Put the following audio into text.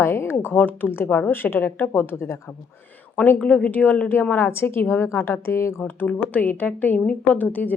ঘর তুলতে পারো সেটার একটা পদ্ধতি দেখাবো। অনেকগুলো ভিডিও অলরেডি আমার আছে কিভাবে কাঁটাতে ঘর তুলবো, তো এটা একটা ইউনিক পদ্ধতি।